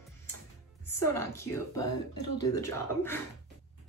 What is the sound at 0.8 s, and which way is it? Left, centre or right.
Music, centre.